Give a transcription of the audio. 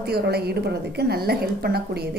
உறவில் ஈடுபடுறதுக்கு நல்ல ஹெல்ப் பண்ணக்கூடியது.